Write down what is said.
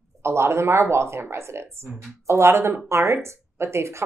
A lot of them are Waltham residents. A lot of them aren't, but they've come.